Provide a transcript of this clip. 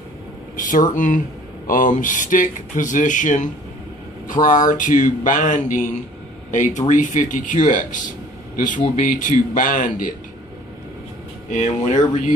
Certain stick position prior to binding a 350QX. This will be to bind it. And whenever you